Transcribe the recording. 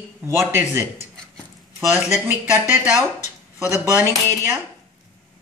What is it? First, let me cut it out for the burning area.